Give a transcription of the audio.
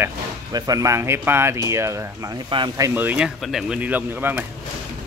Về phần màng HEPA thì màng HEPA em thay mới nhé, vẫn để nguyên ni lông cho các bác này.